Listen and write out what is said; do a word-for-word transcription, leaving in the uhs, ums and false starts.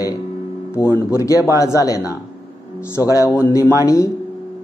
पूण भुरगें बाळ जालें ना. सगळ्याहून निमाणी.